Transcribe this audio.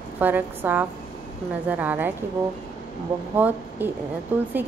फ़र्क साफ नज़र आ रहा है कि वो बहुत तुलसी।